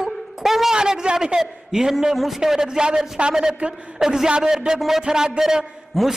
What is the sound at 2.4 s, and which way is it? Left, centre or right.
A man's voice, centre.